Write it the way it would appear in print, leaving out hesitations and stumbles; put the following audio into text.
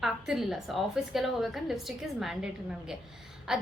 ಆಗ್ತಿರ್ಲಿಲ್ಲ. ಸೊ ಆಫೀಸ್ಗೆಲ್ಲ ಹೋಗ್ಬೇಕಂದ್ರೆ lipstick is mandatory ನಮಗೆ.